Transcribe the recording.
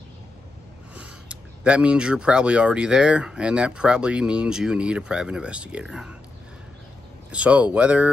That means you're probably already there, and that probably means you need a private investigator. So whether